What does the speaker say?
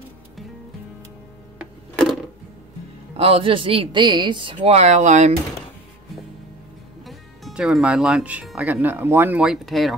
I'll just eat these while I'm doing my lunch. I got one white potato.